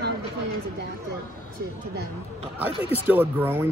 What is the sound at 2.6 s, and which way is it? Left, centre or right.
Speech, centre.